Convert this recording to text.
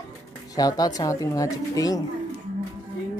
Shoutout sa ating mga chikiting.